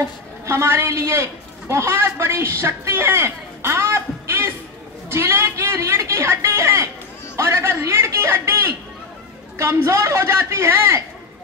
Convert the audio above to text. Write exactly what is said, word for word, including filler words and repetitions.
हमारे लिए बहुत बड़ी शक्ति है। आप इस जिले की रीढ़ की हड्डी हैं और अगर रीढ़ की हड्डी कमजोर हो जाती है।